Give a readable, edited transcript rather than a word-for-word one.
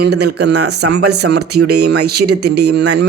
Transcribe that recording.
നീണ്ടു നിൽക്കുന്ന സമ്പൽ സമൃദ്ധിയുടെയും ഐശ്വര്യത്തിന്റെയും നന്മ.